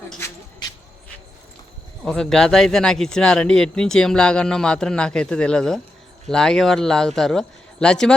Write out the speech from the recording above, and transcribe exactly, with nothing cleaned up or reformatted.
ఒక గత అయితే నాకు ఇచ్చినారండి. ఎటు నుంచి ఏం లాగన్నో మాత్రం నాకైతే తెలియదు. లాగేవాళ్ళు లాగుతారు. లక్ష్మ.